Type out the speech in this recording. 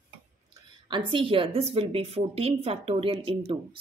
And see here, this will be 14 factorial into